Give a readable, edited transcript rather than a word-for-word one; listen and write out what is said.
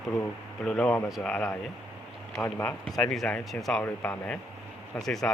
ဘယ်လိုလုပ်ရမလဲဆိုတာအဲ့ဒါရယ်။နောက်ဒီမှာ site design ချင်းစာအုပ်တွေပါမယ်။ transister။